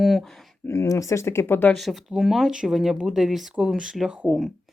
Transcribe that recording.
Все ж таки подальше втлумачування буде військовим шляхом.